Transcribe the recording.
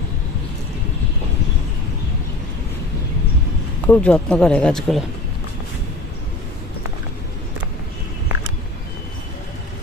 খুব যত্ন করে গাছগুলো।